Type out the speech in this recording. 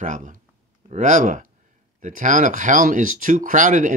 Problem. Rebbe, the town of Chelm is too crowded